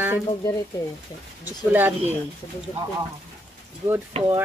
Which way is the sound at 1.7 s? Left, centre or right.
Centre.